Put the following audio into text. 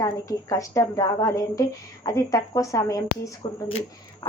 కష్టం రావాలి అంటే అది తక్కువ సమయం తీసుకుంటుంది.